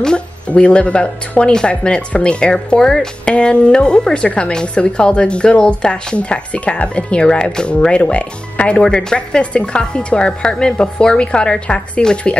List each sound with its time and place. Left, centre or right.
0.5 s speech: left; by 3.1 s centre
3.3 s speech: left